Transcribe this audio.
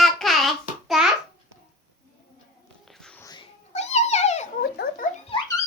Arkadaşlar.